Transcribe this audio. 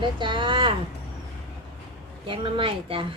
เด้อจ้า แกงหน่อไม้จ้า